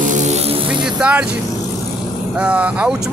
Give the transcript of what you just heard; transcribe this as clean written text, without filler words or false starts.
Fim de tarde, a última.